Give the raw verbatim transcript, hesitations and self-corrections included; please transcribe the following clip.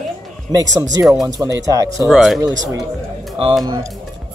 make some zero ones when they attack. So Right. that's really sweet. Um,